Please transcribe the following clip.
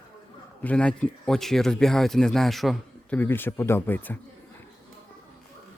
Вже навіть очі розбігаються, не знаю, що тобі більше подобається.